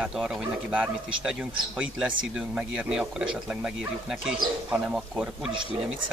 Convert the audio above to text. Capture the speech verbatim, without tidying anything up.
Arra, hogy neki bármit is tegyünk. Ha itt lesz időnk megírni, akkor esetleg megírjuk neki, hanem akkor úgyis tudja, mit.